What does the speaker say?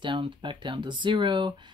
Back down to 0.